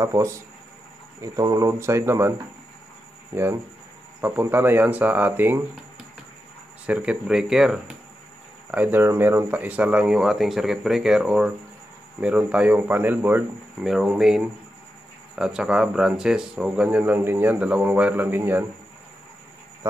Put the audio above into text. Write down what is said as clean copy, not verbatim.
Tapos, itong load side naman, yan, papunta na yan sa ating circuit breaker. Either meron isa lang yung ating circuit breaker or meron tayong panel board, merong main, at saka branches. So, ganyan lang din yan, dalawang wire lang din yan.